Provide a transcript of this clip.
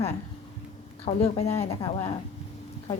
เขาเลือกไม่ได้นะคะว่า เขา